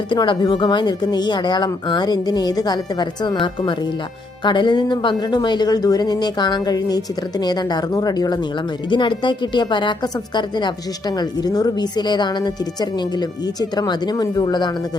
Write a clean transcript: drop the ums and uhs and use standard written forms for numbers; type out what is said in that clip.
ചിത്രത്തിനോട് അഭിമുഖമായി നിൽക്കുന്ന ഈ അടയാളം ആരെന്തിന് ഏത് കാലത്ത് വരച്ചതെന്ന് ആർക്കും അറിയില്ല. കടലിൽ നിന്നും 12 മൈലുകൾ ദൂരെ നിന്നേ കാണാൻ കഴിയുന്ന ഈ ചിത്രത്തിന് ഏതാണ്ട് 600 അടിയോളം നീളം വരും. ഇതിനടുത്തായി കിട്ടിയ പരാക്ക സംസ്കാരത്തിന്റെ അവശിഷ്ടങ്ങൾ 200 BC-യിലേതാണെന്ന് തിരിച്ചറിഞ്ഞെങ്കിലും ഈ ചിത്രം അതിനു മുൻപേ ഉള്ളതാണെന്ന്.